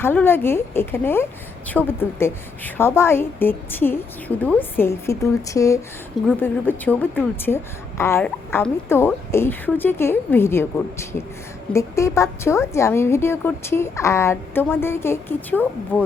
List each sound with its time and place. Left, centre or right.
0.0 s a woman's voice: centre